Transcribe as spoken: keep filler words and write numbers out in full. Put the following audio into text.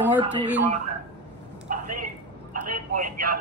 Tu in.